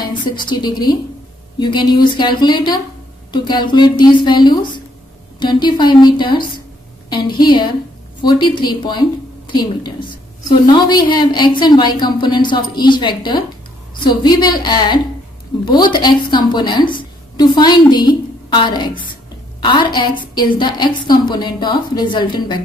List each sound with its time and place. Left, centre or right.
0.0 s a woman's voice: centre